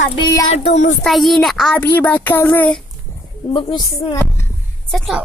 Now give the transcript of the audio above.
Bilardomuzda yine abi bakalı. Bugün sizinle zaten.